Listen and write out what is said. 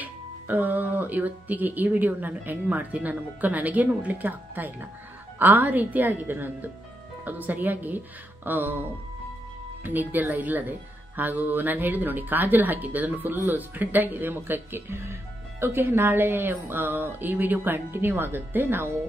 ಇವತ್ತಿಗೆ ಈ ವಿಡಿಯೋ ನಾನು ಎಂಡ್ ಮಾಡ್ತೀನಿ. ನನ್ನ ಮುಖ ನನಗೇ ನೋಡಲಿಕ್ಕೆ ಆಗ್ತಾ ಇಲ್ಲ, ಆ ರೀತಿ ಆಗಿದೆ ನಂದು. ಅದು ಸರಿಯಾಗಿ ನಿದ್ದೆಲ್ಲ ಇಲ್ಲದೆ. ಹಾಗೂ ನಾನು ಹೇಳಿದೆ ನೋಡಿ, ಕಾಜಲ್ ಹಾಕಿದ್ದೆ, ಅದನ್ನು ಫುಲ್ಲು ಸ್ಪ್ರೆಡ್ ಆಗಿದೆ ಮುಖಕ್ಕೆ. ಓಕೆ, ನಾಳೆ ಈ ವಿಡಿಯೋ ಕಂಟಿನ್ಯೂ ಆಗುತ್ತೆ. ನಾವು.